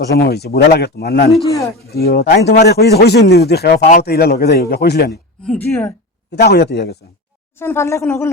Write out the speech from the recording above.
সময় হইছে, বুড়া লাগে তোমার না নি? জি। দিও, তাইন তোমারে কইছইন নি যদি কেউ পাও তে ইলা লগে যাইও গিয়া, কইছিলা নি? জি অয়। কিতা কইয়া থইয়া গেছইন? পারলে কোনো।